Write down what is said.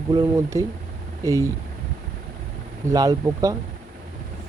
গুলোর মধ্যেই এই লাল পোকা।